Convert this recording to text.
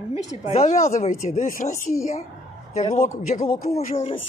Вместе поищем. Завязывайте, да есть Россия. Я глубоко уважаю Россию.